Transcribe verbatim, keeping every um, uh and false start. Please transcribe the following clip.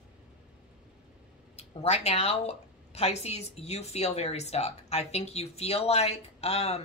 Right now, Pisces, you feel very stuck. I think you feel like, um,